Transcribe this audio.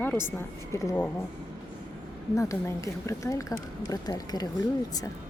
Ярусна в підлогу. На тоненьких бретельках бретельки регулюються.